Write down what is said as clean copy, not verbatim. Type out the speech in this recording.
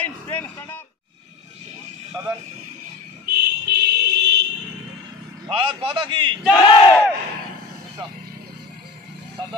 Bharat माता की जय।